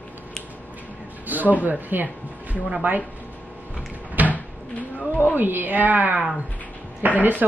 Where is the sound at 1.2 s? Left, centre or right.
Right.